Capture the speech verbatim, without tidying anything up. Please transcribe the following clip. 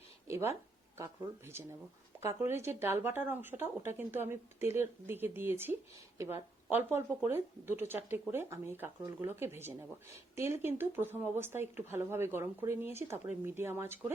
এবার কাঁকরোল ভেজে নেব। কাঁকরোলের যে ডাল বাটার অংশটা, ওটা কিন্তু আমি তেলের দিকে দিয়েছি। এবার অল্প অল্প করে দুটো চারটে করে আমি এই কাঁকরোলগুলোকে ভেজে নেব। তেল কিন্তু প্রথম অবস্থায় একটু ভালোভাবে গরম করে নিয়েছি, তারপরে মিডিয়াম আঁচ করে।